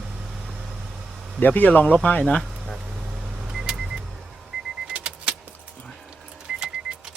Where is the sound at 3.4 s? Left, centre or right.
Centre.